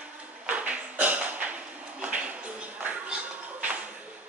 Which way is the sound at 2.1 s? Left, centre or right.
Right.